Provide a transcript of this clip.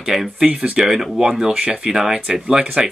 Game. FIFA's going 1-0 Sheff United. Like I say,